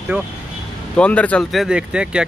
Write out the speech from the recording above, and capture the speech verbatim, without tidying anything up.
हो। तो अंदर चलते हैं, देखते हैं क्या।